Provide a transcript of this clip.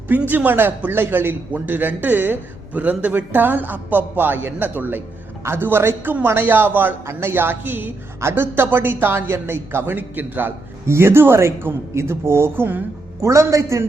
பிஞ்சுமன பிள்ளைகளில் ஒன்றிரண்டு பிறந்துவிட்டால் அப்பப்பா என்ன தொல்லை. அதுவரைக்கும் மனையாவாள் அன்னையாகி அடுத்தபடி தான் என்னை கவனிக்கின்றாள். எதுவரைக்கும் இது போகும்? குழந்தை.